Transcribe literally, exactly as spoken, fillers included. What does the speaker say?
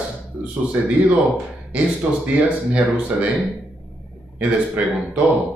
Sucedido estos días en Jerusalén? Y les preguntó.